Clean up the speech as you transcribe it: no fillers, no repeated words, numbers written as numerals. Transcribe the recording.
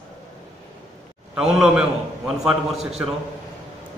టౌన్లో మేము 144 సెక్షను.